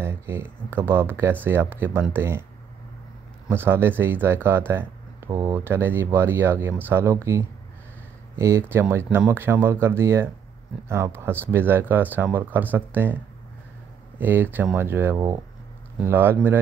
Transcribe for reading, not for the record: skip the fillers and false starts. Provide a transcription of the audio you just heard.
है कि कबाब कैसे आपके बनते हैं, मसाले से ही जायका आता है। तो चले जी, बारी आ गई मसालों की। 1 चम्मच नमक शामिल कर दिया है, आप हस्ब ज़ायका शामिल कर सकते हैं। 1 चम्मच जो है वो लाल मिर्च।